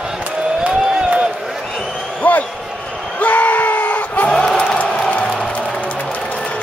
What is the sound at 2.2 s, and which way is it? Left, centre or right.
Basketball bounce, left.